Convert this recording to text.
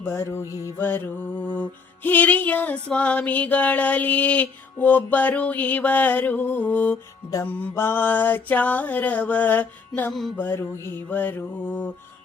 ಇವರು. ಹಿರಿಯ ಸ್ವಾಮಿಗಳಲ್ಲಿ ಒಬ್ಬರು ಇವರು, ಡಂಬಾಚಾರವ ನಂಬರು ಇವರು.